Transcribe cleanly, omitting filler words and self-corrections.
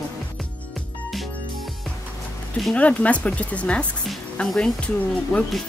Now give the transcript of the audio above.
In order to mass produce these masks, I'm going to work with